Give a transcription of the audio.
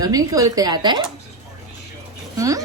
Humingi ka ulit kay ate? Hmm?